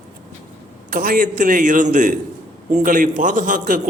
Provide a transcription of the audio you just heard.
காயத்திலே இருந்து உங்களை பாதுகாக்க.